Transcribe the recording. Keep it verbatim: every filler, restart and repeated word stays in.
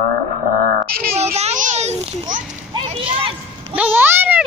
Well, that was the water.